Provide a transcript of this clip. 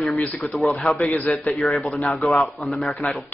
Your music with the world, how big is it that you're able to now go out on the American Idol